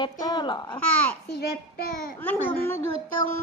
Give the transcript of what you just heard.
ปเตอร์เหรอ ใช่ซีเรปเตอร์มันอยู่ตรง